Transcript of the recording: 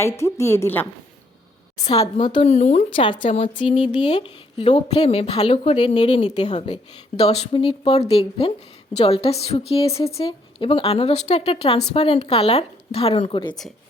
কড়াইতে দিয়ে দিলাম। স্বাদ মতো নুন, 4 চামচ চিনি দিয়ে লো ফ্লেমে ভালো করে নেড়ে নিতে হবে। 10 মিনিট পর দেখবেন জলটা শুকিয়ে এসেছে এবং আনারসটা একটা ট্রান্সপারেন্ট কালার ধারণ করেছে।